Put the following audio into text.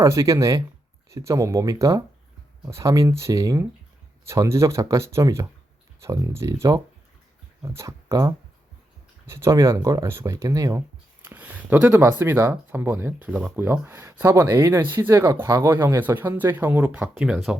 알 수 있겠네. 시점은 뭡니까? 3인칭 전지적 작가 시점이죠. 전지적 작가 시점이라는 걸 알 수가 있겠네요. 어쨌든 맞습니다. 3번은 둘 다 맞고요. 4번 A는 시제가 과거형에서 현재형으로 바뀌면서.